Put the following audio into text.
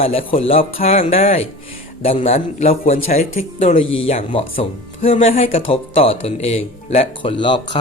และคนรอบข้างได้ ดังนั้นเราควรใช้เทคโนโลยีอย่างเหมาะสม เพื่อไม่ให้กระทบต่อตนเองและคนรอบข้าง